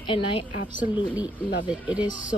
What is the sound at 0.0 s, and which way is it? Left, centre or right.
Speech, centre.